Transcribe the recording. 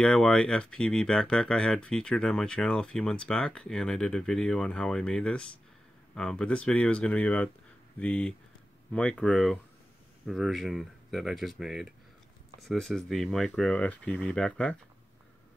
DIY FPV backpack I had featured on my channel a few months back, and I did a video on how I made this. But this video is going to be about the micro version that I just made. So this is the micro FPV backpack.